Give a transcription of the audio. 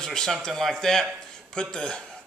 Or something like that. Put the